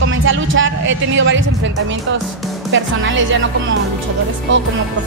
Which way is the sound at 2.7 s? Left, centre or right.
Right.